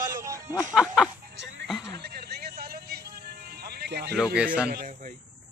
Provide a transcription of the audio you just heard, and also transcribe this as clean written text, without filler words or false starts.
Location.